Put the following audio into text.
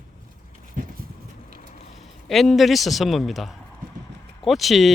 엔드리스 서머입니다. 꽃이.